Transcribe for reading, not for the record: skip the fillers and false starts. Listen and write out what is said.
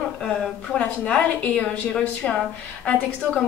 Pour la finale et j'ai reçu un texto comme